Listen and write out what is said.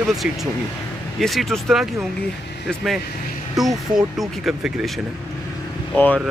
Seats होंगी। ये seats उस तरह की होंगी जिसमें 2-4-2 की कॉन्फ़िगरेशन है और।